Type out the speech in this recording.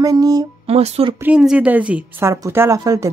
Oamenii mă surprind zi de zi. S-ar putea la fel de